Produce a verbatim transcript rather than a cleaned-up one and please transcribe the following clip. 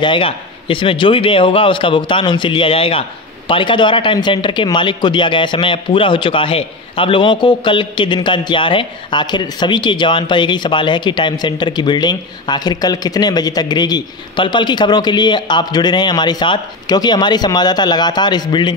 जाएगा। इसमें जो भी व्यय होगा उसका भुगतान उनसे लिया जाएगा। पालिका द्वारा टाइम सेंटर के मालिक को दिया गया समय अब पूरा हो चुका है। अब लोगों को कल के दिन का इंतजार है। आखिर सभी के जवान पर एक ही सवाल है कि टाइम सेंटर की बिल्डिंग आखिर कल कितने बजे तक गिरेगी। पल पल की खबरों के लिए आप जुड़े रहें हमारे साथ, क्योंकि हमारे संवाददाता लगातार इस बिल्डिंग।